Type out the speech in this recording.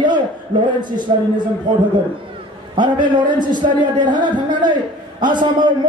Lawrence इस्लारिनो जों भट होगोन। आरो बे लरेन्स इस्लारिया देरहाना थांनानै आसामाव।